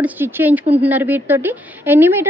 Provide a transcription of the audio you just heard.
Stitch చేయించుకుంటున్నారు. వీటితోటి ఎన్ని మీటర్స్?